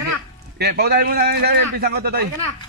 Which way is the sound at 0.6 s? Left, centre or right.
Right.